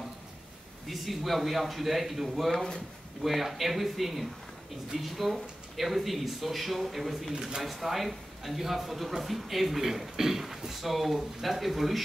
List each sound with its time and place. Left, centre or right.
0.8 s speech: centre
2.5 s speech: centre
3.2 s speech: centre
7.3 s speech: centre
7.6 s speech: centre